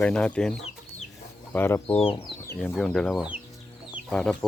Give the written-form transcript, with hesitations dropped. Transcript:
Natin para po, yan po yung dalawa. Para po.